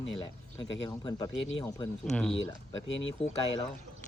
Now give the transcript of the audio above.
นี่แหละ เพิ่นก็เฮ็ดของเพิ่น ประเพณีของเพิ่นทุกปีล่ะ ประเพณีครูไก่ลาว